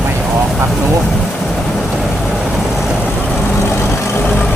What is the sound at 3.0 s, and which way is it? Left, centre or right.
Vehicle, left.